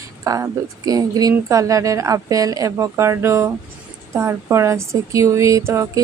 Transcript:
Green কালারের apple, avocado, তারপর আছে কিউই। তো।